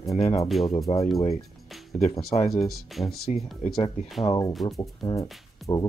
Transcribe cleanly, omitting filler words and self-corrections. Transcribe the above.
And then I'll be able to evaluate the different sizes and see exactly how ripple current or